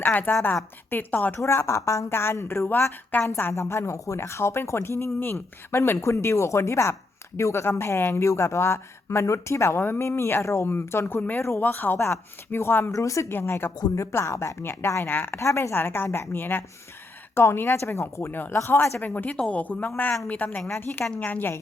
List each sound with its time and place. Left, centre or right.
0.0 s speech: left
1.4 s speech: left
3.5 s speech: left
6.0 s speech: left
11.6 s speech: left
11.9 s speech: left
12.9 s speech: left
13.2 s speech: left
15.0 s speech: left
15.4 s speech: left
15.7 s speech: left
18.5 s speech: left
19.0 s speech: left